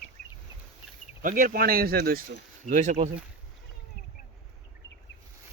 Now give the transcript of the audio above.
વગેરે પાણી છે દોસ્તો, જોઈ શકો છો.